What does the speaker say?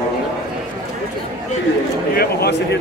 You have a horse in here.